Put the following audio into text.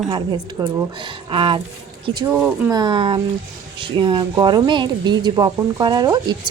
Harvest করব। আর কিছু গরমের বীজ বপন করারও ইচ্ছা।